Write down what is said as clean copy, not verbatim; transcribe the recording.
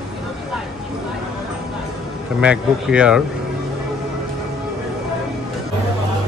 MacBook Air.